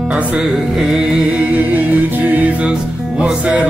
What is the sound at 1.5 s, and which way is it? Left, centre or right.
Music, right.